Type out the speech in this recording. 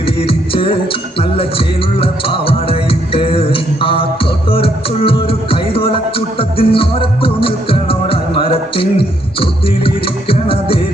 വിരിച്ച് നല്ല ചേലുള്ള പാവാടയിട്ട് ആ തോട്ടോരത്തുള്ളൊരു കൈതോലക്കൂട്ടത്തിനോരത്തു നിൽക്കണ ഒരാൾ മരത്തിൻ ചോട്ടിലിരിക്കണ.